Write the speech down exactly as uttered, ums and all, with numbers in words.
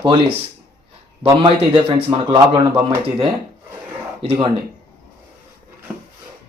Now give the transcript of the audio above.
Police బొమ్మ అయితే ఇదే ఫ్రెండ్స్, మనకు లోపల ఉన్న బొమ్మ అయితే ఇదే. ఇదిగోండి.